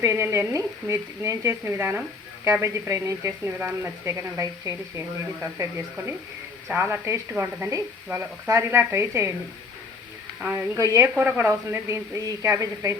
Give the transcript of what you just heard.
అయిపోయినాయండి అన్నీ. మీరు నేను చేసిన విధానం క్యాబేజీ ఫ్రై నేను చేసిన విధానం నచ్చితే కనుక లైక్ చేయండి, షేర్ చేయండి, సబ్స్క్రైబ్ చేసుకోండి. చాలా టేస్ట్గా ఉంటుందండి. వాళ్ళు ఒకసారి ఇలా ట్రై చేయండి. ఇంకా ఏ కూర కూడా అవసరం లేదు దీంట్లో ఈ క్యాబేజీ ఫ్రై.